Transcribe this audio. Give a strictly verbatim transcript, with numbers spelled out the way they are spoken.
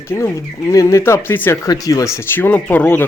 Ну, не, не та птиця, як хотілося, чи воно порода.